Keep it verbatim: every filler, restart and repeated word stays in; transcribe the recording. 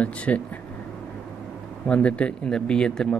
வச்சு வந்துட்டு இந்த பியை திரும்ப.